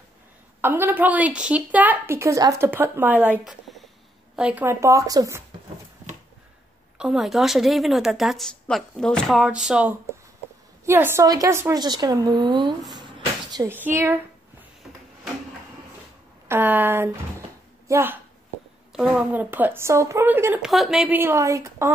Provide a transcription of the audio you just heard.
I'm gonna probably keep that because I have to put my like my box of, oh my gosh, I didn't even know that that's like those cards. So yeah, so I guess we're just gonna move to here. And yeah, don't know what I'm gonna put. So probably gonna put maybe like,